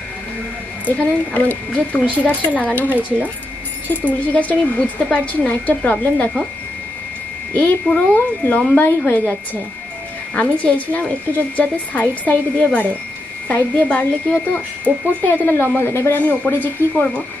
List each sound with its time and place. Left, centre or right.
0.8 s speech: left
3.0 s speech: right
4.0 s speech: left
7.5 s speech: left
10.3 s speech: left
15.4 s speech: left
16.3 s speech: left